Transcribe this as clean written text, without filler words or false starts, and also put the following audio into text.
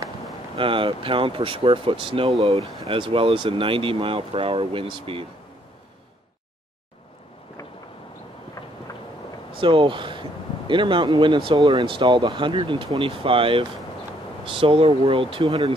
Pound per square foot snow load, as well as a 90 mile per hour wind speed. So Intermountain Wind and Solar installed 125 SolarWorld 200.